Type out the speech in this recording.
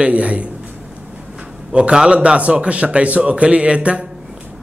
Leeyahay wakaaladaasoo ka shaqaysa oo keliya eeta.